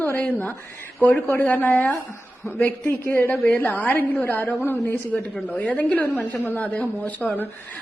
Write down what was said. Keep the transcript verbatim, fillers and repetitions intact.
പറയുന്ന കോഴിക്കോടുകാരനായ വ്യക്തിയുടെ പേരിൽ ആരെങ്കിലും ഒരു ആരോപണം ഉന്നയിച്ച് കേട്ടിട്ടുണ്ടോ? ഏതെങ്കിലും ഒരു മനുഷ്യൻ വന്നാൽ അദ്ദേഹം മോശമാണ്.